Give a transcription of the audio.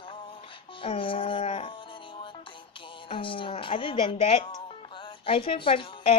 Other than that, iPhone 5s.